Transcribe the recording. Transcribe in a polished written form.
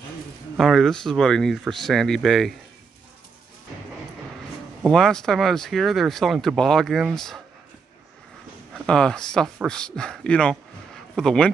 All right, this is what I need for Sandy Bay. The last time I was here, they were selling toboggans, stuff for, you know, for the winter.